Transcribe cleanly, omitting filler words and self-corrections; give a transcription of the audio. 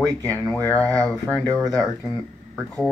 Weekend where I have a friend over that we can record.